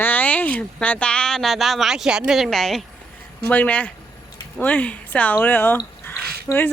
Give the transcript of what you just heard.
ไหนหน้าตาหมาเขียนเป็นจังได เบิ่งนะ โอ้ยเศร้าเลยเหรอ โอ้ย.